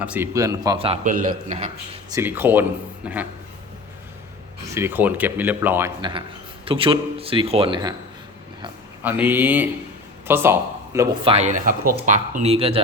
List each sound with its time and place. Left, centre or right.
0.0 s a man's voice: centre; by 1.7 s right
2.0 s a man's voice: centre
4.7 s a man's voice: centre
9.0 s a man's voice: centre